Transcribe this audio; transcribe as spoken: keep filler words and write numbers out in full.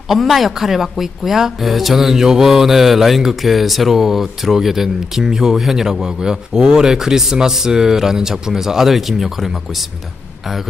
엄마 역할을 맡고 있고요. 네, 저는 요번에 라인극회에 새로 들어오게 된 김효현이라고 하고요. 오월의 크리스마스라는 작품에서 아들 김 역할을 맡고 있습니다. 아,